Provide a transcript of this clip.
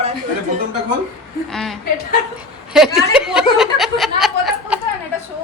আরে বোতামটা খোল। হ্যাঁ। না, বোতাম খুলতে হয় না, এটা।